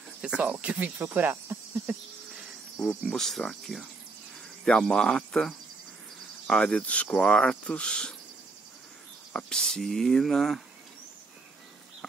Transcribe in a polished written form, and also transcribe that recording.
Pessoal, que eu vim procurar. Vou mostrar aqui, ó. Tem a mata, a área dos quartos, a piscina, a